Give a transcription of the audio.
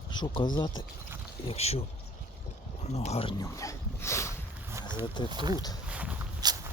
Що казати, якщо воно гарнюня. Зате тут.